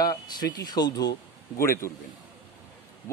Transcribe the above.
স্মৃতিসৌধ গড়ে তুলবেন।